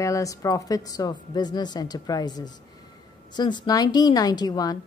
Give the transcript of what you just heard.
Well as profits of business enterprises. Since 1991,